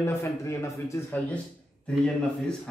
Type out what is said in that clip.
NF and 3NF, which is highest? 3NF is